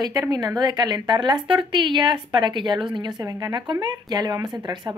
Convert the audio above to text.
Estoy terminando de calentar las tortillas para que ya los niños se vengan a comer. Ya le vamos a entrar.